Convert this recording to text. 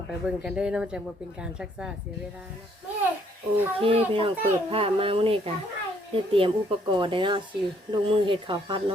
ไปเบิ่งกันเด้อเนาะ มันจะบ่เป็นการซักซ้าเสียเวลาเนาะ โอเคพี่น้อง เปิดภาพมามื้อนี้กะได้เตรียมอุปกรณ์ได้เนาะ สิลงมือเฮ็ดข้าวผัดเนาะ.